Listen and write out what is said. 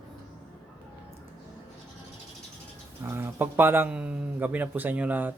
Pagpalang gabi na po sa inyo lahat.